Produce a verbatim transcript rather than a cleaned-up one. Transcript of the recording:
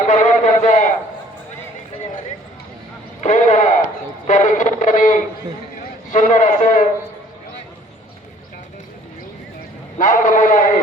परवा त्यांचा खेळ झाला, त्या देखील त्यांनी सुंदर असं नाव कमवलं आहे.